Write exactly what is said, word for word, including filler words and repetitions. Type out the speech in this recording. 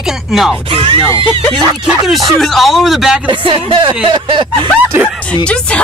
No, dude, no. He's gonna be kicking his shoes all over the back of the seat and shit. Dude. Just.